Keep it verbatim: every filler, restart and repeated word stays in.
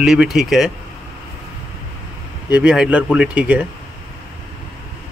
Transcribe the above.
पुली भी ठीक है, ये भी हाइडलर पुली ठीक है।